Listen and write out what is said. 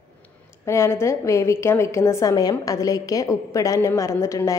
അപ്പോൾ ഞാനിത് വേവിക്കാൻ വെക്കുന്ന സമയം അതിലേക്ക് ഉപ്പിടാൻ ഞാൻ മറന്നിട്ടുണ്ടായിരുന്നു.